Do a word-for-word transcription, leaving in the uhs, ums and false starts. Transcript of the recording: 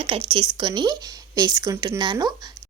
Cut చేసుకొని వేసుకుంటున్నాను.